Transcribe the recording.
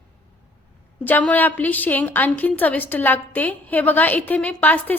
ज्यामुळे आपली शेंग आणखीन चविष्ट लागते. हे बघा, इथे मी 5 ते